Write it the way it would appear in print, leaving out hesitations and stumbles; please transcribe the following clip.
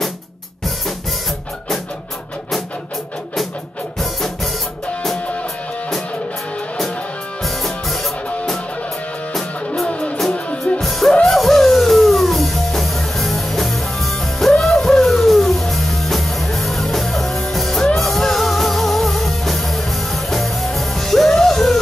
1, 2, 3.